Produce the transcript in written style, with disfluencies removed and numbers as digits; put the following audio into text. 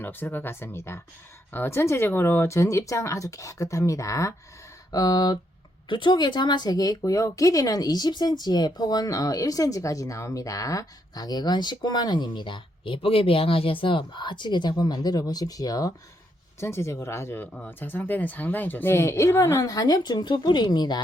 없을 것 같습니다. 전체적으로 전 입장 아주 깨끗합니다. 두 촉에 자마 3개 있고요. 길이는 20cm에 폭은 1cm까지 나옵니다. 가격은 19만원입니다. 예쁘게 배양하셔서 멋지게 작품 만들어 보십시오. 전체적으로 아주 작상태는 상당히 좋습니다. 네, 1번은 한엽 중투 뿌리입니다.